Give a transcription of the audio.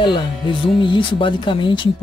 Ela resume isso basicamente em